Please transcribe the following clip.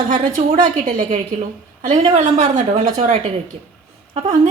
സാധാരണ ചൂടാക്കിയിട്ടല്ലേ കഴിക്കുള്ളൂ, അല്ലെങ്കിൽ പിന്നെ വെള്ളം പാർന്നിട്ടോ വെള്ളച്ചോറായിട്ട് കഴിക്കും. അപ്പോൾ അങ്ങനെ.